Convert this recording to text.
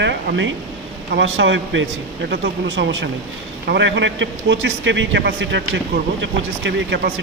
আমি আমার স্বাভাবিক পেয়েছি, এটা তো কোনো সমস্যা নেই। আমরা এখন একটি 25 KV capacitor check করব যে 25 কেভি ক্যাপাসিটার।